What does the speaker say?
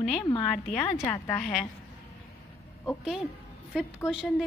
उन्हें मार दिया जाता है। Okay, fifth question.